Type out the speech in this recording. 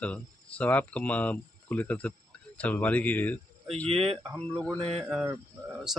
शराब को लेकर छापेमारी की गई। ये हम लोगों ने।